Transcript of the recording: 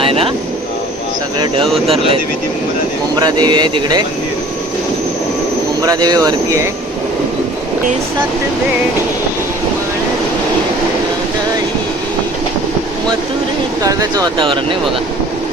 आहे ना, सगळे ढग उतरले. मुंब्रा देवी आहे तिकडे, मुंब्रा देवी वरती आहे. सात बेडी मथुरे काळव्याचं वातावरण आहे बघा.